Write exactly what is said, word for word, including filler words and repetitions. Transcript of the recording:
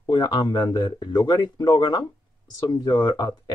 Och jag använder logaritmlagarna som gör att